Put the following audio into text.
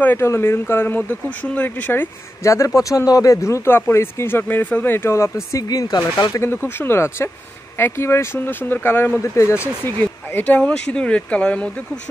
এটা হলো মেরুন কালারের মধ্যে খুব সুন্দর একটি শাড়ি। যাদের পছন্দ হবে দ্রুত আপনার স্ক্রিনশট মেরে ফেলবেন। এটা হলো আপনার sea green colour, কালারটা কিন্তু খুব সুন্দর আছে, একেবারে সুন্দর সুন্দর কালারের মধ্যে পেয়ে যাচ্ছেন সি গ্রিন। এটা হলো সিঁদুর রেড কালারের মধ্যে খুব।